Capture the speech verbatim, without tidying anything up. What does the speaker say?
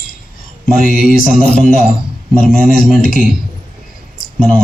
మరి ఈ సందర్భంగా మరి మేనేజ్మెంట్కి మనం.